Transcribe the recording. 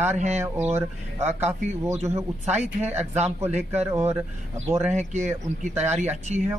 हैं और काफ़ी वो जो है उत्साहित है एग्ज़ाम को लेकर और बोल रहे हैं कि उनकी तैयारी अच्छी है।